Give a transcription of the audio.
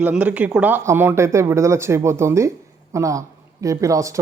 వీళ్ళందరికీ కూడా అమౌంట్ అయితే విడుదల చేయబోతోంది మన ఏపీ రాష్ట్ర.